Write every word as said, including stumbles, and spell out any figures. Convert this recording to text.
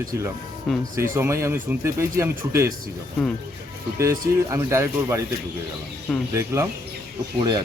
ছিলাম, হুম। সেই সময় আমি শুনতে পেয়েছি। আমি ছুটে এসেছি, যখন হুম ছুটে এসেছি আমি ডাইরেক্ট ওর বাড়িতে ঢুকে গেলাম, হুম। দেখলাম ও পড়ে আছে।